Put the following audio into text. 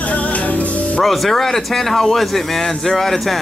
Bro, 0 out of 10, how was it, man? 0 out of 10.